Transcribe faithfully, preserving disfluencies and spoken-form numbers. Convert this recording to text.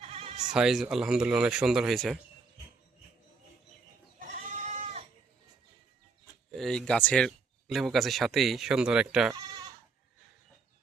Size আলহামদুলিল্লাহ অনেক সুন্দর হয়েছে। এই গাছের লেবু গাছের সাথেই সুন্দর একটা।